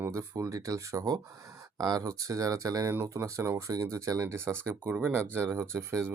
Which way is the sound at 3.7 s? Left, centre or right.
Right.